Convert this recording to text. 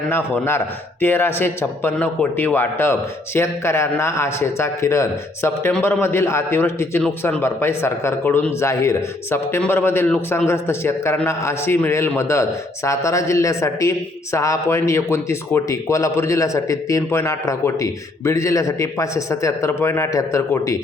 होणार 1356 कोटी वाटप. शेतकऱ्यांना आशेचा किरण. सप्टेंबरमधील अतिवृष्टीची नुकसान भरपाई सरकारकडून जाहीर. सप्टेंबरमधील नुकसानग्रस्त शेतकऱ्यांना अशी मिळेल मदत. सातारा जिल्ह्यासाठी 6.29 कोटी, कोल्हापूर जिल्ह्यासाठी 3.18 कोटी, बीड जिल्ह्यासाठी 577.78 कोटी.